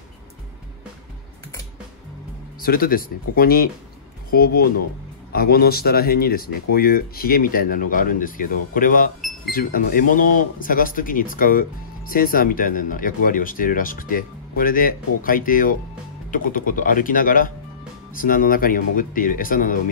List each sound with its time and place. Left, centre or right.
2.6 s speech: left